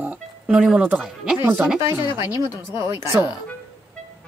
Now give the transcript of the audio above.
乗り物とかよりね、本当はね。心配性だから荷物もすごい多いから。そう。